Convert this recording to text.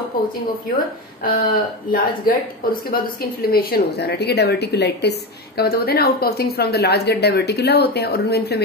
Pouching of your large gut और उसके बाद उसकी इन्फ्लेमेशन हो जाना, ठीक है। डायवर्टिकुलाइटिस का मतलब होता है ना, out pouching from the large gut diverticula होते हैं और उनमें इन्फ्लेमेशन।